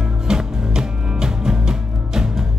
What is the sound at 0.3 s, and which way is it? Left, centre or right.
Music, centre.